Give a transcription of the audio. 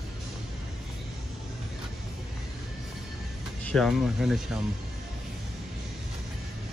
香吗？看那香吗？